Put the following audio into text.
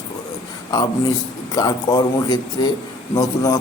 আপনি কর্মক্ষেত্রে নতুন।